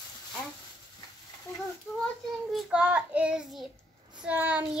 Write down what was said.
So the first thing we got is some.